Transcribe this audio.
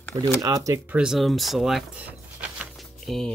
We're doing Optic, Prism, Select, and